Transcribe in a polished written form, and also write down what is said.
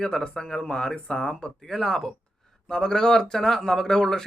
തടസ്സങ്ങൾ മാറി സാമ്പത്തിക ലാഭം. നവഗ്രഹ അർച്ചന നവഗ്രഹമുള്ള.